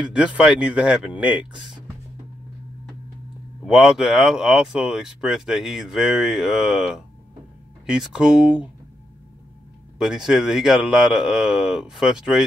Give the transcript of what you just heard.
This fight needs to happen next. Wilder also expressed that he's very, he's cool, but he says that he got a lot of